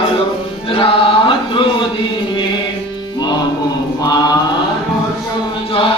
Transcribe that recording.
রাত্র দিনে মম মানস।